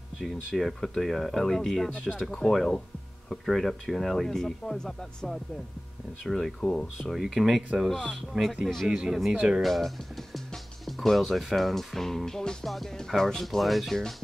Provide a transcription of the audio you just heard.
As you can see, I put the LED, it's just a coil hooked right up to an LED. It's really cool. So you can make these easy, and these are coils I found from power supplies here.